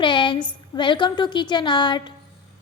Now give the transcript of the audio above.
Friends, welcome to Kitchen Art.